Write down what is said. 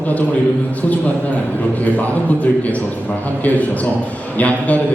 가정을 이루는 소중한 날 이렇게 많은 분들께서 정말 함께 해주셔서 양가르.